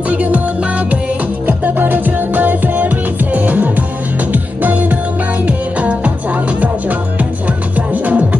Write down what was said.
지금 on my way. 갖다 버려줘 너의 fairy tale. Now you know my name. I'm anti-fragile, anti-fragile.